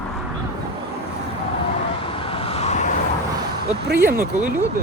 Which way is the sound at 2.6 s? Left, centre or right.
Left.